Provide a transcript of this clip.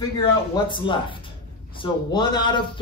Figure out what's left. So 1 out of